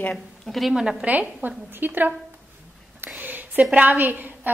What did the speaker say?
Gremo naprej, moramo hitro. Se pravi,